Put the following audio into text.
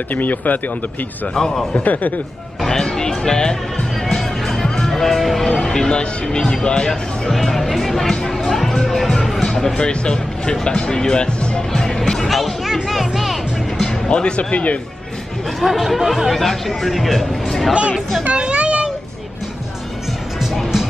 Give me your verdict on the pizza. Oh. Andy, Claire. Hello. It's been nice to meet you guys. Yes. Have a very safe trip back to the US. How was the pizza? Honest opinion. It was actually pretty good.